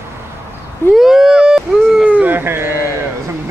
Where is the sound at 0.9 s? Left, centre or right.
Centre.